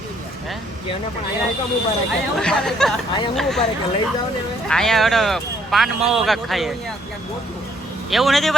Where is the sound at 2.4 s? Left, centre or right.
Centre.